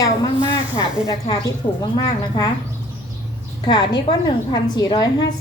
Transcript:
มากๆค่ะ เป็นราคาที่ถูกมากๆนะคะ ค่ะนี่ก็ 1,450